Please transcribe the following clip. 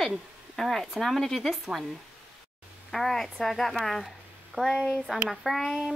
All right, so now I'm gonna do this one. All right, so I got my glaze on my frame.